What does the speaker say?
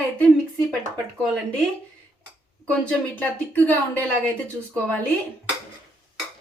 అయితే మిక్సీ పట్టుకోవాలండి. కొంచెం ఇట్లా తిక్కుగా ఉండేలాగైతే చూసుకోవాలి.